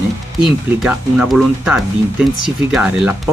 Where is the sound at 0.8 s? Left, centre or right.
Centre.